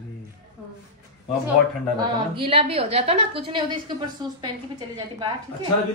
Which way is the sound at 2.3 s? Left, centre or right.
Centre.